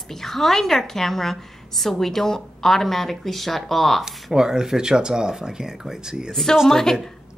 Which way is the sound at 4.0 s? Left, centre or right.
Centre.